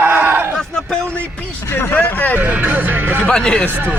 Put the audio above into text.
Teraz na pełnej piście, nie? Ej. To chyba nie jest tu.